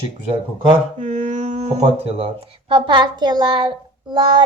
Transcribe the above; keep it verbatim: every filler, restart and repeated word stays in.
Çiçek güzel kokar. Hmm, Papatyalar. Papatyalar.